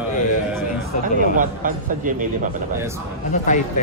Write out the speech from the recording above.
Ano yung Wattpad sa GMA din papalabas? Yes. Ano title?